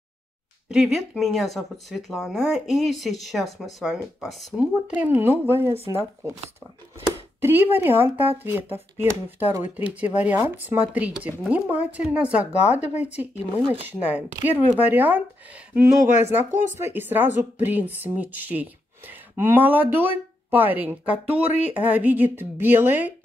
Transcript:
Привет, меня зовут Светлана, и сейчас мы с вами посмотрим новое знакомство. Три варианта ответов. Первый, второй, третий вариант. Смотрите внимательно, загадывайте, и мы начинаем. Первый вариант – новое знакомство и сразу принц мечей. Молодой парень, который видит белое.